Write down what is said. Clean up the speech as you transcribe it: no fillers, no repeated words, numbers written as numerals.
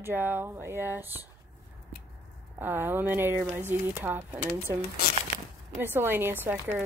Fragile by Yes, Eliminator by ZZ Top, and then some miscellaneous records.